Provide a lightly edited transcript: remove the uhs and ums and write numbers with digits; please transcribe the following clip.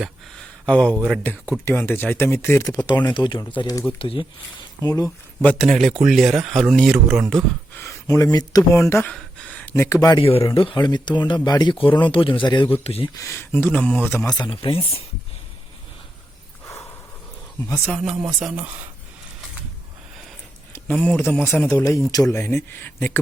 ಅವು ರಡ್ಡ್ ಕುಟ್ಟಿ ಅಂತ ಐತ ಮಿತ್ತ್ ಇರ್ತು ಪೊತ್ತವಣೆ ತೋಜುಂಡು, ಸರಿಯಾದ ಗೊತ್ತುಜಿ. ಮೂಲು ಬತ್ತನಗಲೆ ಕುಳ್ಳಿಯರ ಅಲು ನೀರು ಬರುಂಡು. ಮೂಲೆ ಮಿತ್ತು ಪೋಂಡ ನೆಕ್ ಬಾಡಿಗೆ ಬರುಂಡು, ಅವಳು ಮಿತ್ತು ಪೋಂಡ ಬಾಡಿಗೆ ಕೊರೋನಾ ತೋಜುಂಡು, ಸರಿಯಾದ ಗೊತ್ತುಜಿ. ಇಂದು ನಮ್ಮ ಊರ್ದ ಮಸಾನ ಫ್ರೆಂಡ್ಸ್. ಮಸಾನ ಮಸಾನ ನಮ್ಮೂರ್ದ ಮಸಾನದವುಲ ಇಂಚೊಲ್ಲ ನೆಕ್.